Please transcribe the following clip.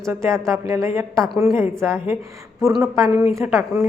ते आता आपल्याला यात टाकून घ्यायचं आहे. पूर्ण पाणी मी इथं टाकून.